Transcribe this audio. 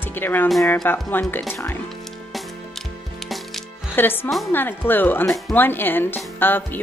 To get around there about one good time. Put a small amount of glue on the one end of